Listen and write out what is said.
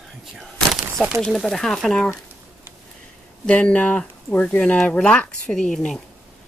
Thank you. Supper's in about a half an hour. Then we're going to relax for the evening.